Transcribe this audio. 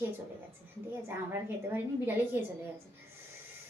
খেয়ে চলে গেছে, ঠিক আছে, আমরা আর খেতে পারিনি, বিড়ালই খেয়ে চলে গেছে।